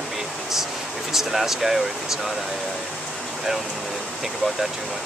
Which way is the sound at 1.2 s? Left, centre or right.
Centre.